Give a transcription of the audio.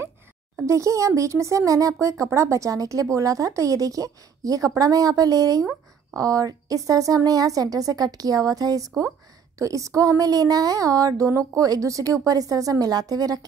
अब देखिए यहाँ बीच में से मैंने आपको एक कपड़ा बचाने के लिए बोला था, तो ये देखिए ये कपड़ा मैं यहाँ पर ले रही हूँ और इस तरह से हमने यहाँ सेंटर से कट किया हुआ था इसको, तो इसको हमें लेना है और दोनों को एक दूसरे के ऊपर इस तरह से मिलाते हुए रखें।